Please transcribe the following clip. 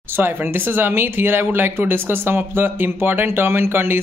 So hi friend, this is Amit. Here I would like to discuss some of the important term and conditions.